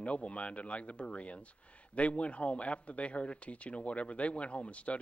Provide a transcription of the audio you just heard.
Noble-minded like the Bereans. They went home after they heard a teaching or whatever. They went home and studied.